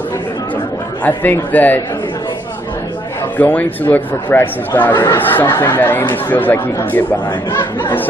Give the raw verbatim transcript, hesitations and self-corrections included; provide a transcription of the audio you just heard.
At some point. I think that going to look for Prax's daughter is something that Amos feels like he can get behind. It's